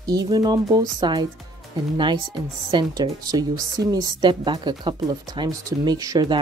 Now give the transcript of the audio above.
even on both sides and nice and centered. So you'll see me step back a couple of times to make sure that